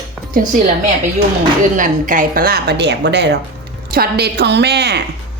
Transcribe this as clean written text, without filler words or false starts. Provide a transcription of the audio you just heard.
จังซี่ล่ะแม่ไปอยู่หม่องอื่นนั่นไก่ปลาร้าปลาแดกบ่ได้หรอกช็อตเด็ดของแม่